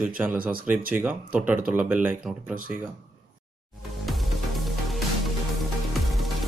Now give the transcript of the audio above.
Channel subscribe ചെയ്യുക, തൊട്ടടുത്തുള്ള bell ഐക്കണോട് press ചെയ്യുക.